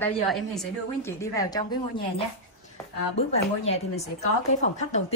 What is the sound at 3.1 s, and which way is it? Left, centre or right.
A woman's voice, centre.